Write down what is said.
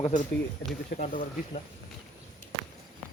কাছে তুই নির্দিষ্ট কার্যকর দিস না।